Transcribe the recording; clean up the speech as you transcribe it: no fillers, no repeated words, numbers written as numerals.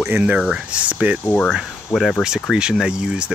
In their spit or whatever secretion they use.